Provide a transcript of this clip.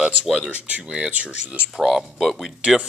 That's why there's two answers to this problem, but we differ.